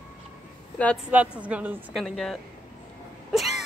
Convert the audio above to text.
That's as good as it's gonna get.